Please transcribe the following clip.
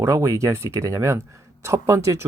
뭐라고 얘기할 수 있게 되냐면 첫 번째 줄.